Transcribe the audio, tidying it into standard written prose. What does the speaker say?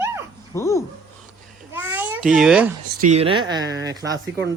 സ്റ്റീവിനെ ക്ലാസ്സിൽ കൊണ്ട്.